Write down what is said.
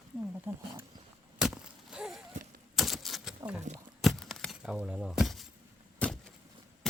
ยังบ่ทันฮอด เอาบ่ เอาแล้วเนาะ